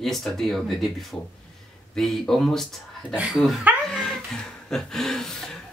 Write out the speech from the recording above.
Yesterday or the day before, they almost had a coup.